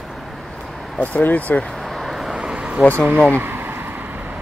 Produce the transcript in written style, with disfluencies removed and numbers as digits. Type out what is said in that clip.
Австралийцы в основном.